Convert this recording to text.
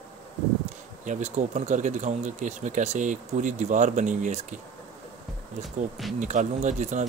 या अब इसको ओपन करके दिखाऊंगा कि इसमें कैसे एक पूरी दीवार बनी हुई है इसकी। इसको निकालूंगा जितना।